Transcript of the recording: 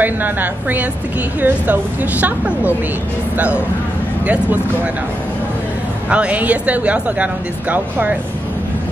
Waiting on our friends to get here so we can shop a little bit. So that's what's going on. Oh, and yesterday we also got on this golf cart.